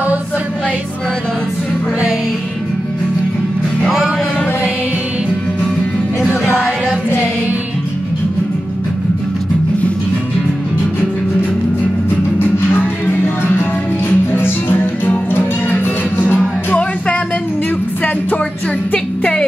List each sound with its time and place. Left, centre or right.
12.4 s music: left